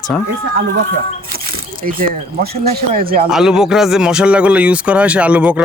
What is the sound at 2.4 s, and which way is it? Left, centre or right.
Speech, right.